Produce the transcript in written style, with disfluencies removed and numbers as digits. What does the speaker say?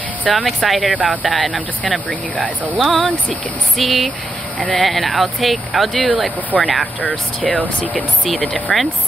So I'm excited about that, and I'm just gonna bring you guys along so you can see. And then I'll do like before and afters too, so you can see the difference.